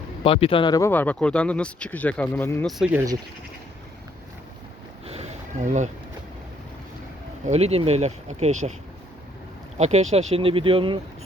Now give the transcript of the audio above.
Bak bir tane araba var. Bak oradan da nasıl çıkacak anlamadım. Nasıl gelecek? Allah. Öyle diyeyim beyler arkadaşlar. Arkadaşlar şimdi videonun